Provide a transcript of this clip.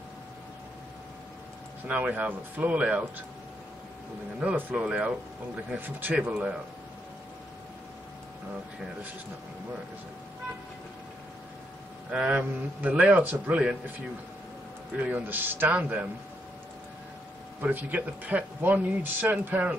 So now we have a FlowLayout holding another flow layout holding a table layout. Okay, this is not going to work, is it? The layouts are brilliant if you really understand them, but if you get the one, you need certain parent